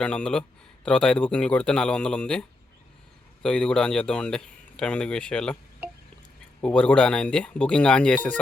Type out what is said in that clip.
200. తర్వాత 5 బుకింగ్లు కొడితే 400 ఉంది. సో ఇది కూడా ఆన్ చేద్దామండి, టైం ఎందుకు వేస్ట్ చేయాలి. ఊబర్ కూడా ఆన్ అయింది. బుకింగ్ ఆన్ చేసేసా.